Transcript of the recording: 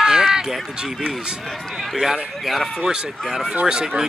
Can't get the GBs. We gotta force it. Gotta force it.